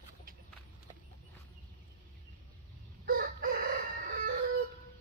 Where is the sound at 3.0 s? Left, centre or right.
Right.